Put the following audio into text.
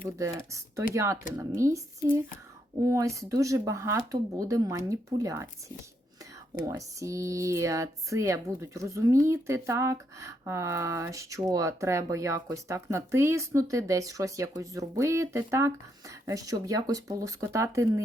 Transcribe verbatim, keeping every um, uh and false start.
Буде стояти на місці. Ось, дуже багато буде маніпуляцій. Ось, і це будуть розуміти, так, що треба якось так натиснути, десь щось якось зробити, так, щоб якось полоскотати.